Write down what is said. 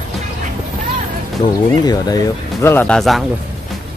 Đồ uống thì ở đây rất là đa dạng luôn.